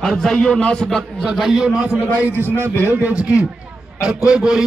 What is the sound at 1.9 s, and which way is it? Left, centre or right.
Speech, right.